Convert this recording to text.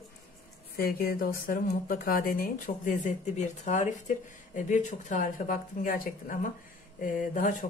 Sevgili dostlarım, mutlaka deneyin. Çok lezzetli bir tariftir. Birçok tarife baktım gerçekten ama daha çok.